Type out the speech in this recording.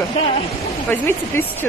Да. Возьмите 1000.